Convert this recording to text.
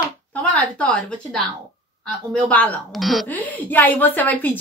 Então vai lá, Vitória, vou te dar o meu balão. E aí você vai pedir.